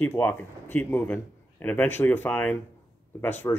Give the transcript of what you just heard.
Keep walking, keep moving, and eventually you'll find the best version.